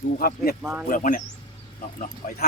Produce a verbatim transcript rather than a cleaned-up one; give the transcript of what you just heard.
ดูครับเนี่ยเปลือกมันเนี่ย เนาะเนาะหอยทาก